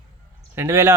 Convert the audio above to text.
2000.